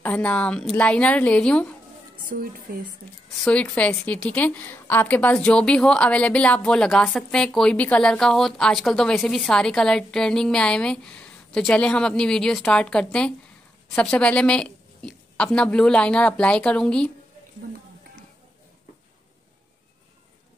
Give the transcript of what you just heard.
ना लाइनर ले रही हूँ स्वीट फेस की, ठीक है। आपके पास जो भी हो अवेलेबल आप वो लगा सकते हैं, कोई भी कलर का हो। आजकल तो वैसे भी सारे कलर ट्रेंडिंग में आए हुए हैं। तो चले हम अपनी वीडियो स्टार्ट करते हैं। सबसे पहले मैं अपना blue liner apply करूँगी।